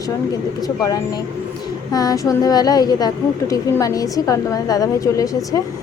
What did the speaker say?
কিন্তু কিছু করার নেই। সন্ধেবেলা এই যে দেখো একটু টিফিন বানিয়েছি, কারণ তোমাদের দাদাভাই চলে এসেছে।